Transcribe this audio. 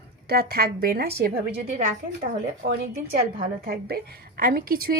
থাকবে না। সেভাবে যদি রাখেন তাহলে অনেক দিন চাল ভালো থাকবে। আমি কিছুই